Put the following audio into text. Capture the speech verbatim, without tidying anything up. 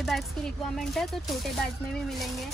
Bags की requirement है तो छोटे बैग्स में भी मिलेंगे।